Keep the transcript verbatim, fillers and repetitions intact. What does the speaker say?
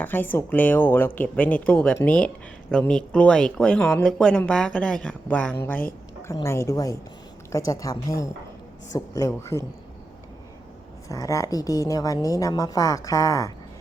ากให้สุกเร็ว เราเก็บไว้ในตู้แบบนี้ เรามีกล้วย กล้วยหอมหรือกล้วยน้ำว้าก็ได้ค่ะ วางไว้ข้างในด้วย ก็จะทำให้สุกเร็วขึ้น สาระดีๆในวันนี้นำมาฝากค่ะ